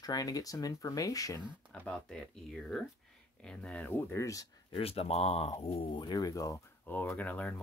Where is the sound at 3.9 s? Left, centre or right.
Left.